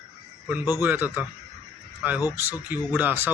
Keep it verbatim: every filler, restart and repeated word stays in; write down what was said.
पण बघूयात आता. I hope so की उघडा असावं.